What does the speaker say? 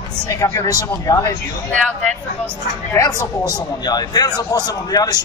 Sei campionessa mondiale? Però terzo posto mondiale. Terzo posto mondiale. Terzo posto mondiale.